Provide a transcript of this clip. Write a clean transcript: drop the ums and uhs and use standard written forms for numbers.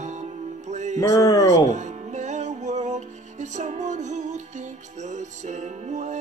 Merle! World is someone who thinks the same way.